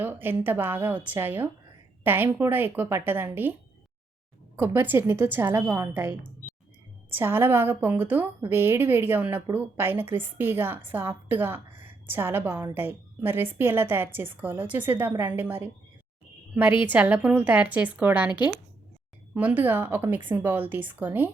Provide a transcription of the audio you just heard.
ఎంత బాగా వచ్చాయో. టైం కూడా ఎక్కువ పట్టదండి. కొబ్బరి చట్నీతో చాలా బాగుంటాయి. చాలా బాగా పొంగుతూ వేడి వేడిగా ఉన్నప్పుడు పైన క్రిస్పీగా సాఫ్ట్గా చాలా బాగుంటాయి. మరి రెసిపీ ఎలా తయారు చేసుకోవాలో చూసేద్దాం రండి. మరి ఈ చల్ల పునుగులు తయారు చేసుకోవడానికి ముందుగా ఒక మిక్సింగ్ బౌల్ తీసుకొని.